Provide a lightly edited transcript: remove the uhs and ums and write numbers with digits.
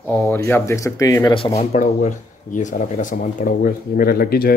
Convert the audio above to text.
और ये आप देख सकते हैं, ये मेरा सामान पड़ा हुआ है, ये सारा मेरा सामान पड़ा हुआ है, ये मेरा लगेज है।